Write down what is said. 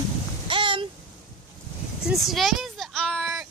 Since today is our